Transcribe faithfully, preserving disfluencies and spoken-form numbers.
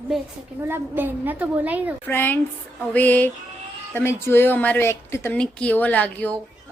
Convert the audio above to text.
બે સેકન્ડ, ઓલા બેનને તો બોલાવી દઉં. ફ્રેન્ડ્સ, હવે તમે જોયો અમારો એક્ટ, તમને કેવો લાગ્યો?